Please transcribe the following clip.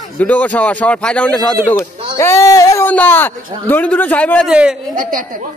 দুটো করে সবার, সবার ফাইভ রাউন্ডে সবার দুটো করে। এই বন্ধা, ধোনি দুটো ছয় মেরেছে।